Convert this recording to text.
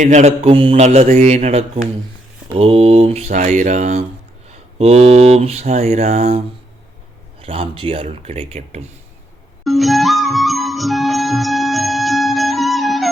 நடக்கும், நல்லதே நடக்கும். ஓம் சாய்ராம், ஓம் சாய்ராம். ராம்ஜி அருள் கிடைக்கட்டும்.